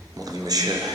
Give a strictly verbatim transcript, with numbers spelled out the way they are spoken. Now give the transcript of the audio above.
Modlimy się.